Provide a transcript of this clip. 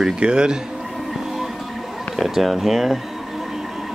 Pretty good. Got down here.